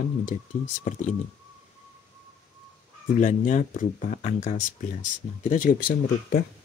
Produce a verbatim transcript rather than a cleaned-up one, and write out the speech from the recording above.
Menjadi seperti ini. Bulannya berupa angka sebelas. Nah, kita juga bisa merubah.